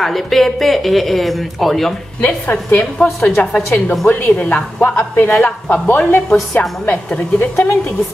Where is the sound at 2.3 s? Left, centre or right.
Left.